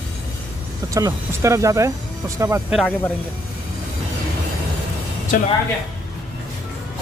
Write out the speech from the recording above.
तो चलो उस तरफ जाता है, उसके बाद फिर आगे बढ़ेंगे। चलो आ गया।